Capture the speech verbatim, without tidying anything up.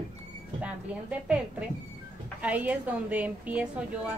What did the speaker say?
También de peltre. Ahí es donde empiezo yo a